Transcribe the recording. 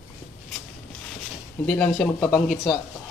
Hindi lang siya magpabanggit sa